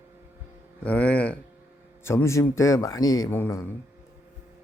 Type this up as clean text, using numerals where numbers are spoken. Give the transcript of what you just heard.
그 다음에 점심 때 많이 먹는.